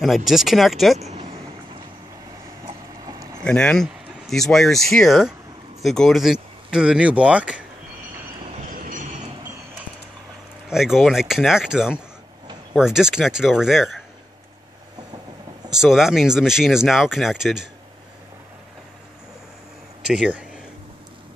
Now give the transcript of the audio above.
And I disconnect it. And then these wires here that go to the new block, I go and I connect them where I've disconnected over there. So that means the machine is now connected to here.